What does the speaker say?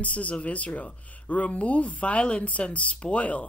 Of Israel. Remove violence and spoil.